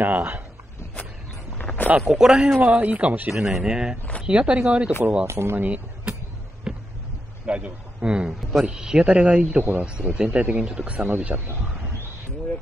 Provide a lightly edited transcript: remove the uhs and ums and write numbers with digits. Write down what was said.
あ、ここら辺はいいかもしれないね。日当たりが悪いところはそんなに。大丈夫。うん。やっぱり日当たりがいいところはすごい全体的にちょっと草伸びちゃった。